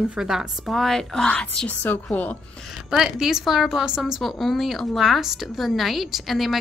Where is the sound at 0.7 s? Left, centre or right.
Centre.